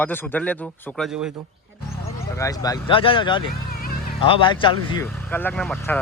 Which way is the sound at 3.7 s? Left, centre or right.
Left.